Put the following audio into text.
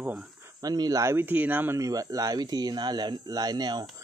ผมมันมีหลายวิธีนะ มันมีหลายวิธีนะหลายแนว